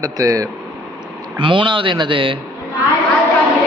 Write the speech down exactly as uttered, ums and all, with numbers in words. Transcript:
அடுத்து மூணாவது என்னது?